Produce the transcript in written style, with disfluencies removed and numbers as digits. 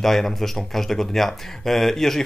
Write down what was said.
Daje nam zresztą każdego dnia. Jeżeli